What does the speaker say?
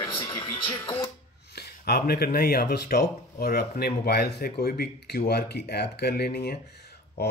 आपने करना है यहाँ पर स्टॉप और अपने मोबाइल से कोई भी QR की ऐप कर लेनी है।